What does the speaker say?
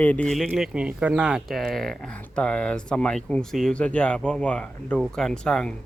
ดีย์เล็กๆนี้ก็น่าจะ แต่สมัยกรุงศรีอยุธยา เพราะว่าดูการสร้าง